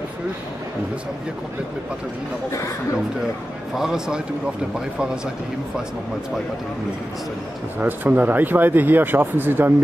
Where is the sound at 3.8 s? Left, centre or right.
Centre.